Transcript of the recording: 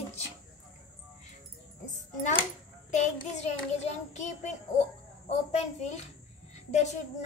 Now take this rain gauge and keep in open field. There should